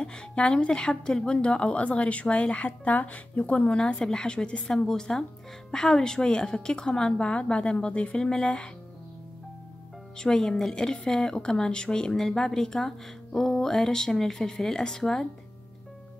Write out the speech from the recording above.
يعني مثل حبة البندق أو أصغر شوي لحتى يكون مناسب لحشوة السمبوسة. بحاول شوية أفككهم عن بعض، بعدين بضيف الملح، شوية من القرفة، وكمان شوية من البابريكا، ورشة من الفلفل الأسود.